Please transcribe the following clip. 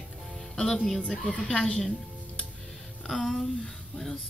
I love music with a passion. What else?